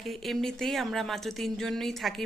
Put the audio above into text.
এমনিতেই আমরা মাত্র তিনজনই থাকি।